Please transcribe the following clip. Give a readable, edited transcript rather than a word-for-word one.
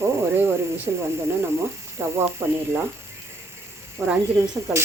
இப்போது ஒரே ஒரு விசில் வந்தோடனே நம்ம ஸ்டவ் ஆஃப் பண்ணிடலாம். ஒரு 5 நிமிஷம் கழிச்சு.